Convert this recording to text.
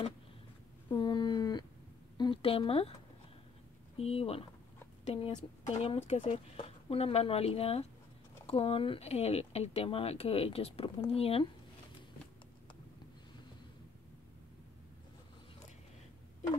Un tema y bueno, teníamos que hacer una manualidad con el tema que ellos proponían.